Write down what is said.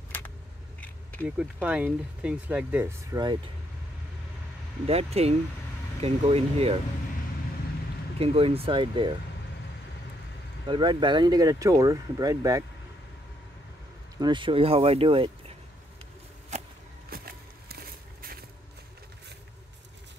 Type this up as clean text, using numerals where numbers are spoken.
You could find things like this, right? That thing can go in here. It can go inside there. I'll be right back. I need to get a tool. I'll be right back. I'm going to show you how I do it.